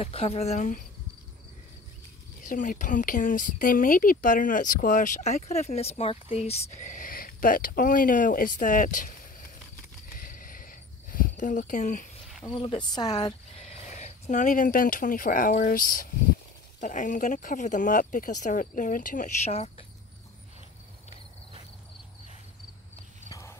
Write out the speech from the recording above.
Cover them. These are my pumpkins. They may be butternut squash. I could have mismarked these, but all I know is that they're looking a little bit sad. It's not even been 24 hours, but I'm going to cover them up because they're in too much shock.